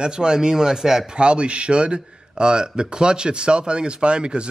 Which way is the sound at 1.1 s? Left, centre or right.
Right.